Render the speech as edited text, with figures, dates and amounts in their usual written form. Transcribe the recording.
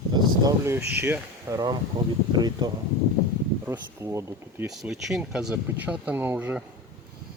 Ставлю ще рамку відкритого розплоду. Тут є личинка, запечатана вже.